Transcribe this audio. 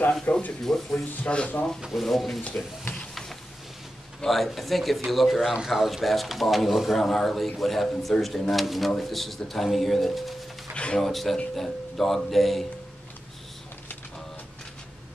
Time, Coach, if you would, please start us off with an opening statement. Well, I think if you look around college basketball and you look around our league, what happened Thursday night, you know that this is the time of year that, you know, it's that dog day.